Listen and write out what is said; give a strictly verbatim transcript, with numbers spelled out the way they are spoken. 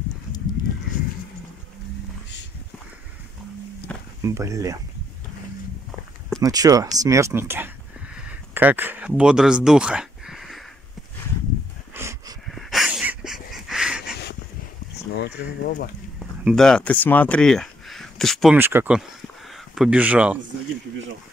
Блин. Ну чё, смертники, как бодрость духа? Смотрим в оба. Да, ты смотри. Ты ж помнишь, как он побежал. За другим побежал.